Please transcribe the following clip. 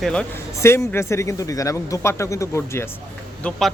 Sell হয়। Same ড্রেসেরই কিন্তু design এবং দোপাট্টাও কিন্তু গর্জিয়াস। দোপাট্টা।